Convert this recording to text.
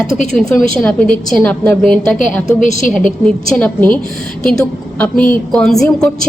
এত কিছু ইনফরমেশন আপনি দেখছেন, আপনার ব্রেনটাকে এত বেশি হেডেক নিচ্ছেন আপনি, কিন্তু আপনি কনজিউম করছেন।